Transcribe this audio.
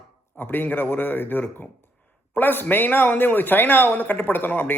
அப்படிங்கிற ஒரு இது இருக்கும். ப்ளஸ் மெயினாக வந்து இவங்களுக்கு சைனாவை வந்து கட்டுப்படுத்தணும்.